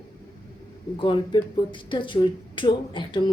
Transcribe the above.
গল্পের প্রতিটা চরিত্র একটা।